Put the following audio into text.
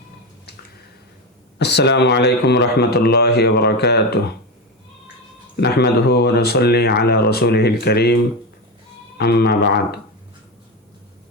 আসসালামু আলাইকুম রহমতুল্লাহি বরকাতুহ। নাহমাদুহু ওয়া নুসাল্লি আলা রাসূলিহিল কারীম, আম্মা বা'দ।